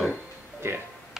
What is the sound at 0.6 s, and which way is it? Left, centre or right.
Speech, right.